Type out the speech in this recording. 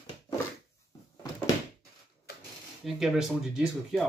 Tem aqui a versão de disco aqui, ó.